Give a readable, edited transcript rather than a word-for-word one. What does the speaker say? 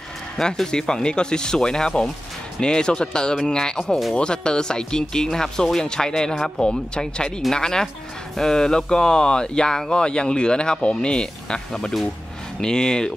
นะชุดสีฝั่งนี้ก็สวยๆนะครับผมนี่โซ่สเตอร์เป็นไงโอ้โหสเตอร์ใส่กิ้งๆนะครับโซ่ยังใช้ได้นะครับผมใช้ได้อีกนานนะ แล้วก็ยางก็ยังเหลือนะครับผมนี่นะเรามาดูนี่